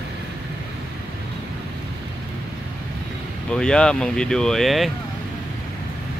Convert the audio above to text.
Ƀuh yơh mơ̆ng video ih.